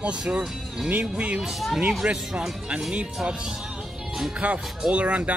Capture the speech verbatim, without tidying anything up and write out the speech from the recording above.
Atmosphere, new views, new restaurant and new pubs and cafe all around.